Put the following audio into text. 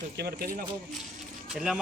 Camera કરી નાખો એટલે.